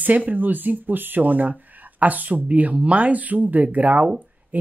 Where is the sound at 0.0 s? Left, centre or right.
Right.